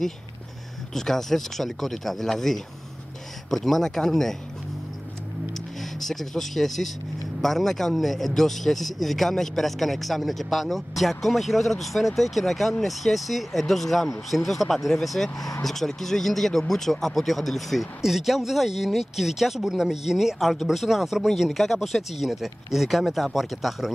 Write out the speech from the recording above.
Τους καταστρέφει τη σεξουαλικότητα. Δηλαδή, προτιμά να κάνουν σεξ εκτός σχέσης παρά να κάνουν εντός σχέσης, ειδικά αν έχει περάσει κανένα εξάμηνο και πάνω. Και ακόμα χειρότερα τους φαίνεται και να κάνουν σχέση εντός γάμου. Συνήθως όταν παντρεύεσαι, η σεξουαλική ζωή γίνεται για τον μπούτσο, από ό,τι έχω αντιληφθεί. Η δικιά μου δεν θα γίνει και η δικιά σου μπορεί να μην γίνει, αλλά των περισσότερων ανθρώπων γενικά κάπως έτσι γίνεται. Ειδικά μετά από αρκετά χρόνια.